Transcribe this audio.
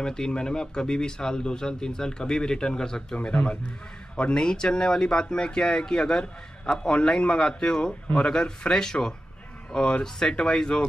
में, 3 महीने में, आप कभी भी साल, 2 साल, 3 साल कभी भी रिटर्न कर सकते हो मेरा माल। और नहीं चलने वाली बात में क्या है कि अगर आप ऑनलाइन मंगाते हो और अगर फ्रेश हो और सेट वाइज हो।